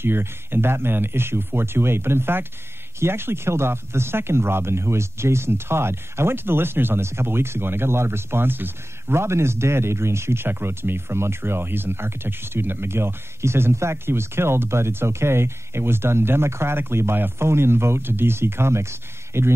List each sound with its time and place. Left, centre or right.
0.0 s speech: right